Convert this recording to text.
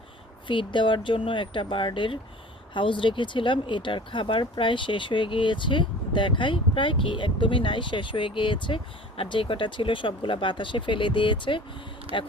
Feed দেওয়ার জন্য একটা বার্ডের হাউস রেখেছিলাম, এটার খাবার প্রায় শেষ হয়ে গিয়েছে। দেখাই, প্রায় কি একদমই নাই, শেষ হয়ে গিয়েছে। আর যে কটা ছিল সবগুলা বাতাসে ফেলে দিয়েছে। এখন।